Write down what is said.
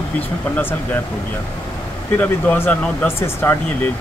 बीच में 15 साल गैप हो गया। फिर अभी 2009-10 से स्टार्ट ये ले।